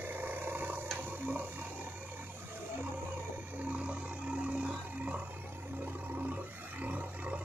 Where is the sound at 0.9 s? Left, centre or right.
Right.